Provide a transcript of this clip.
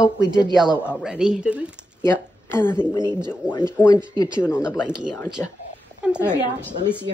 Oh, we did yellow already. Did we? Yep. And I think we need to do orange. Orange, you're chewing on the blankie, aren't you? All right, yeah. Orange, let me see your